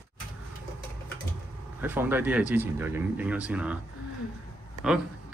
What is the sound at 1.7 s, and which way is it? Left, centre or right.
Speech, centre.